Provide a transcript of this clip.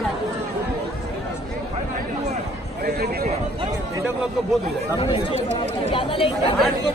8 o'clock तो बहुत हो जाएगा।